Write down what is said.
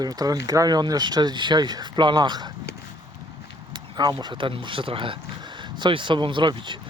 Trening ramion jeszcze dzisiaj w planach. A muszę trochę coś z sobą zrobić.